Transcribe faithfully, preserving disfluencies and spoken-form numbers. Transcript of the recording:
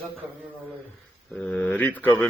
Е, Рідка.